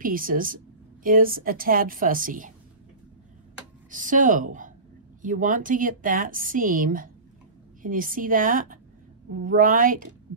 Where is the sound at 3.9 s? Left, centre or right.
Right.